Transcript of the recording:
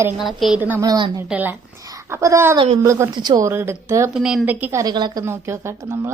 കാര്യങ്ങളൊക്കെ ആയിട്ട് നമ്മൾ വന്നിട്ടുള്ളത്. അപ്പോൾ അതാ നമ്മൾ കുറച്ച് ചോറ് എടുത്ത് പിന്നെ എന്തൊക്കെ കറികളൊക്കെ നോക്കി നോക്കാട്ടോ. നമ്മൾ.